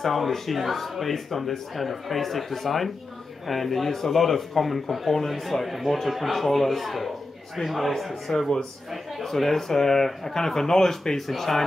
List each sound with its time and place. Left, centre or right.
0.0 s speech: centre
8.3 s speech: left
8.9 s speech: centre
9.3 s speech: centre